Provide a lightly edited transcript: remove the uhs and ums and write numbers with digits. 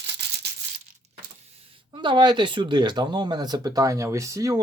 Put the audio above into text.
Ну, давайте сюди ж. Давно у мене це питання висіло.